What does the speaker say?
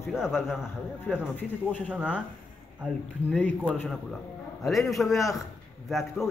התפילה, אבל אחרי התפילה אתה מפשיט את ראש השנה על פני כל השנה כולה. עלינו משבח והקטורת.